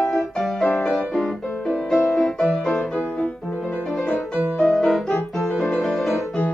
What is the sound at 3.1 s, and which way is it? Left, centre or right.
Music, centre.